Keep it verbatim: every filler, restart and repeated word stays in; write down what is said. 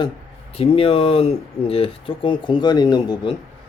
뒷면 이제 조금 공간 있는 부분.